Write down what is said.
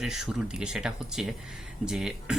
শুরুর দিকে, সেটা হচ্ছে যে